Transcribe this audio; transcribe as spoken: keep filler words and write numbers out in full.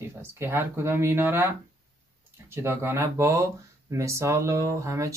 است که هر کدام اینا را جداگانه با مثال و همه.